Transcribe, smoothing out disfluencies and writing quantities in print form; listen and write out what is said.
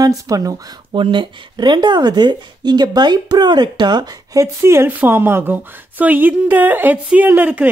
பண்ணும் ஒன்று. ரெண்டாவது, இங்கே பை ப்ராடக்டாக HCl form ஆகும். ஸோ இந்த HCl இருக்கிற